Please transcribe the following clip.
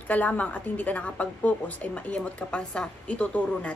Ka lamang at hindi ka nakapag-focus ay maiyamot ka pa sa ituturo natin.